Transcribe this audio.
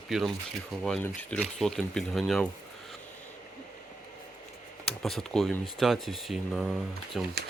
Піром шліфувальним 400 підганяв посадкові місця ці всі на цьому.